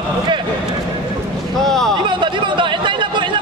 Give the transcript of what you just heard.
오케이. 리바운드, 리바운드. 일단.